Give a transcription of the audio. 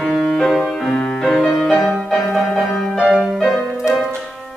(no speech)